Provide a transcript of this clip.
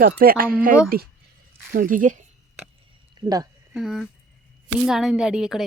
കപ്പ അടി നോക്കിക്കേ, കണ്ടോ? നീ കാണാൻ ഇതിന്റെ അടിയിൽ കൂടെ.